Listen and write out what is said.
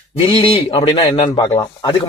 வில்லி அப்படின்னா என்னன்னு பார்க்கலாம். அதுக்கு.